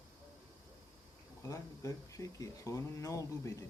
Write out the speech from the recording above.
O kadar garip bir şey ki sorunun ne olduğu belli.